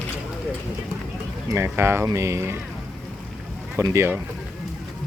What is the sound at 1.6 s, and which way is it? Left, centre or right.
Speech, right.